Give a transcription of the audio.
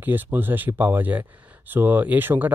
Sponsorship পাওয়া যায়। So এই সংখ্যাটা।